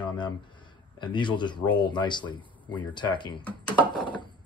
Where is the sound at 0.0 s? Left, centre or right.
Centre.